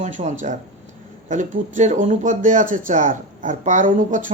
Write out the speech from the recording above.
সমান 4। তাহলে পুত্রের অনুপাত দেওয়া আছে 4 আর পার অনুপাত।